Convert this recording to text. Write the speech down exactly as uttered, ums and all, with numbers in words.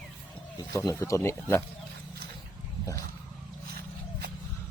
อีกต้นหนึ่งคือต้นนี้นะ